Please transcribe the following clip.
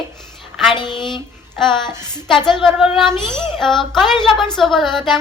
आणि त्याच्याच बरोबर आम्ही कॉलेजला पण सोबत होतो.